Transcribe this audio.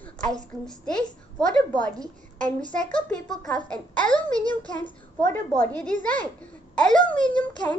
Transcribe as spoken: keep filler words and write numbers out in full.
Ice cream sticks for the body and recycled paper cups and aluminium cans for the body design. Aluminium cans.